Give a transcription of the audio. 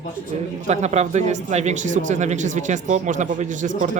Tak naprawdę jest największy sukces, największe zwycięstwo, można powiedzieć, że sport.